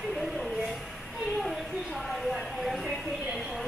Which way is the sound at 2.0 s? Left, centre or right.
Centre.